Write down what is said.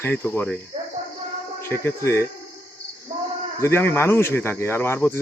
উৎসাহিত করে, সেক্ষেত্রে যদি আমি মানুষ হয়ে থাকি আর মার প্রতি।